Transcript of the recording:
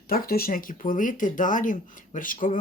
Так точно, як і полити далі вершковим.